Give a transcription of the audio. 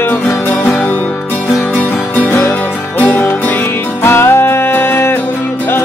Ever know. Just hold me tight when you